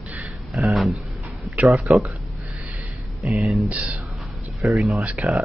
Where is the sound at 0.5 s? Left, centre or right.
Centre.